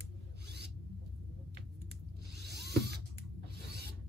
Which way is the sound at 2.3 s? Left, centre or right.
Right.